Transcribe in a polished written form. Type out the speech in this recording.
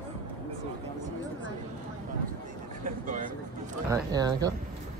All right, and go.